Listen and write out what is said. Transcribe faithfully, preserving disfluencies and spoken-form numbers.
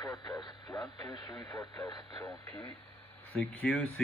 Four test. One, two, three, four test. C Q. C Q.